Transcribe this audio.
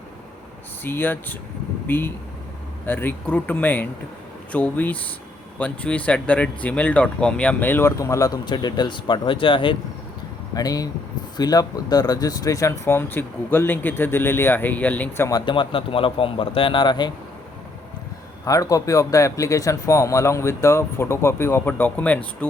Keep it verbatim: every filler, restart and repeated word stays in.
C H B recruitment चोवीस पंचवीस at the rate Gmail dot com या मेलवर तुम्हाला तुमचे डिटेल्स पाठवायचे आहेत. आणि fill up the registration फॉर्मची Google link इथे दिलेली आहे. या लिंकच्या माध्यमातून तुम्हाला फॉर्म भरता येणार आहे. Hard copy of the application form along with the photocopy of a documents to.